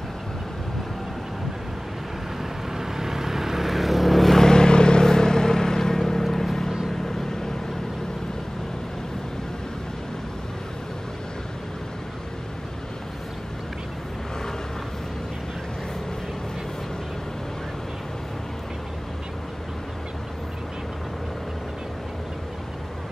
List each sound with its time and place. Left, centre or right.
2.8 s vehicle: centre
4.4 s vehicle: left